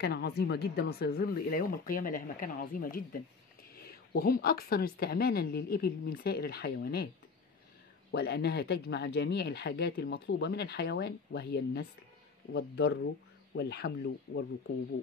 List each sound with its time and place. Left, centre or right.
0.0 s speech: left
8.1 s speech: left